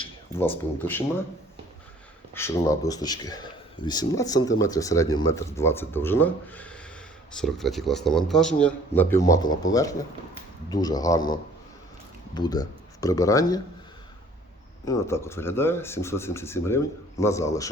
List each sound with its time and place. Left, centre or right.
0.0 s a sound: centre
0.8 s speech: centre
2.3 s speech: centre
14.8 s speech: centre